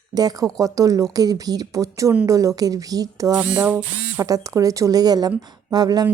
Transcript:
দেখো কত লোকের ভিড়, প্রচণ্ড লোকের ভিড়। তো আমরাও হঠাৎ করে চলে গেলাম, ভাবলাম।